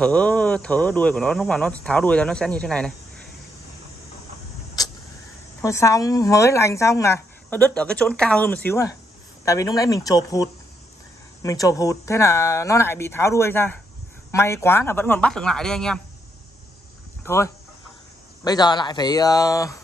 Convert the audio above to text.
Thớ đuôi của nó, lúc mà nó tháo đuôi ra nó sẽ như thế này này. Thôi xong, mới lành xong này. Nó đứt ở cái chỗ cao hơn một xíu này. Tại vì lúc nãy mình chộp hụt. Mình chộp hụt thế là nó lại bị tháo đuôi ra. May quá là vẫn còn bắt được lại đi anh em. Thôi, bây giờ lại phải.